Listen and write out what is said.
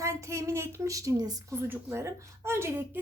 Temin etmiştiniz kuzucuklarım. Öncelikle